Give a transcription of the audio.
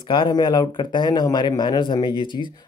संस्कार हमें अलाउड करता है, ना हमारे मैनर्स हमें ये चीज़।